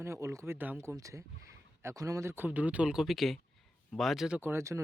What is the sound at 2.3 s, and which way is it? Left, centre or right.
Speech, right.